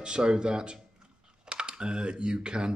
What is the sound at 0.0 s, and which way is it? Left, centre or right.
Speech, right.